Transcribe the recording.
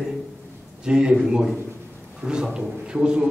JA 留萌ふるさと共創。